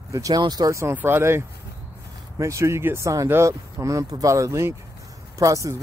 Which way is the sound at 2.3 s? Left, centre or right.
Right.